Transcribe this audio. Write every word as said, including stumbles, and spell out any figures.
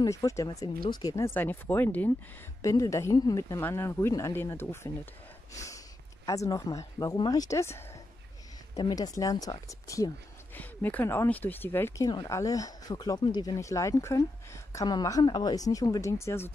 Euch vorstellen, was in ihm losgeht, ne? Seine Freundin bändelt da hinten mit einem anderen Rüden an, den er doof findet. Also nochmal, warum mache ich das? Damit das lernt zu akzeptieren. Wir können auch nicht durch die Welt gehen und alle verkloppen, die wir nicht leiden können. Kann man machen, aber ist nicht unbedingt sehr sozial.